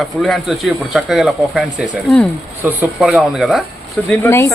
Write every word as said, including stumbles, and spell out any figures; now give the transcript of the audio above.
Full hands వచ్చి ఇప్పుడు చక్కగా ఇలా పఫ్ హ్యాండ్స్ వేశారు. సో సూపర్ గా ఉంది కదా. సో దీంట్లో. నైస్.